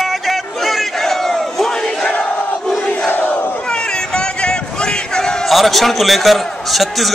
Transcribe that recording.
आरक्षण को लेकर छत्तीसगढ़।